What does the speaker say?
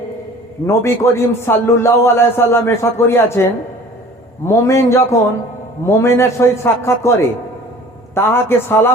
নবী করিম সাল্লাল্লাহু আলাইহি সাল্লাম এরশাদ করিয়াছেন, মোমেন যখন মোমেনের সহিত সাক্ষাৎ করে তাহাকে সালাম।